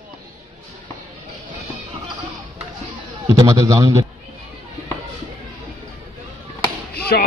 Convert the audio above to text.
इथे मात्र जाणून.